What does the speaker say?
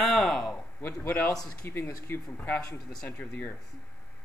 Now, what else is keeping this cube from crashing to the center of the Earth?